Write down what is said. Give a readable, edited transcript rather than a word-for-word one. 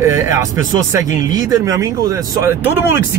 As pessoas seguem líder, meu amigo, todo mundo que se